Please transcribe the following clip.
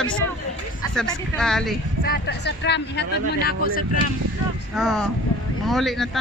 Ali. Sa tram, ihatod mo na ako sa tram. Oh, mahuli na ta.